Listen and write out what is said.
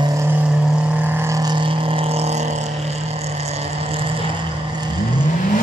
(no speech)